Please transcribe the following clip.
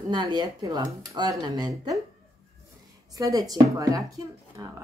Nalijepila ornamente. Sljedeći korak je,